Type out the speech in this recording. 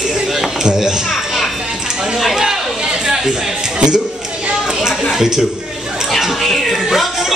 Yeah. You do? Me too.